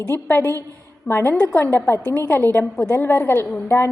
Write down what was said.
விதிப்படி மணந்து கொண்ட பத்தினிகளிடம் புதல்வர்கள்.